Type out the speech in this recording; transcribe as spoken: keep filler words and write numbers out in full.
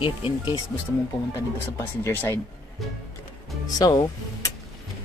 If in case gusto mong pumunta dito sa passenger side. So,